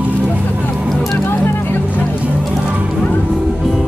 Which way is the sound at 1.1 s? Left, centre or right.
Left.